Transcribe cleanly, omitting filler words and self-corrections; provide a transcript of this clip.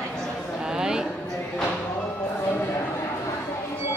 Đấy.